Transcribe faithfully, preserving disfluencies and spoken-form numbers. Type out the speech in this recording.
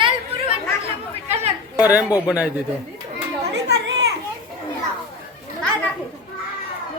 Rambo બનાવી દીધો.